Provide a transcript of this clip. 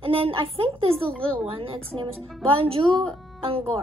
And then I think there's the little one. Its name is Bonjour Angora.